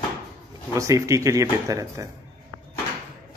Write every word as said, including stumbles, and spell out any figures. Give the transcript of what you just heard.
वो सेफ्टी के लिए बेहतर रहता है।